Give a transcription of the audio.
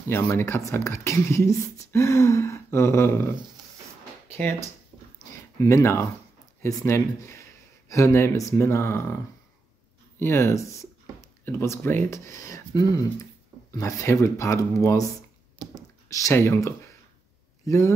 Ja, meine Katze hat gerade geniest. Cat. Minna. Her name is Minna. Yes, it was great. My favorite part was Chaeyoung. Look.